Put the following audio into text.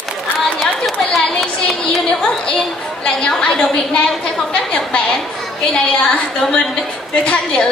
Nhóm chúng mình là Nijin Universe In, là nhóm idol Việt Nam theo phong cách Nhật Bản. Kỳ này tụi mình được tham dự.